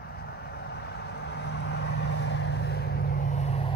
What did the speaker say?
(no speech)